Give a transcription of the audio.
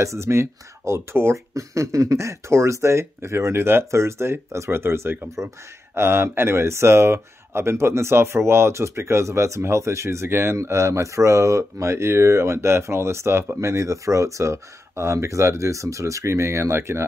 This is me, old Tor. Torsday, if you ever knew that, Thursday. That's where Thursday comes from. Anyway, so I've been putting this off for a while just because I've had some health issues again. My throat, my ear, I went deaf and all this stuff, but mainly the throat. So because I had to do some sort of screaming and like, you know,